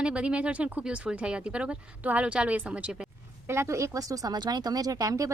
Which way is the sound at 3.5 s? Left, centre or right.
Right.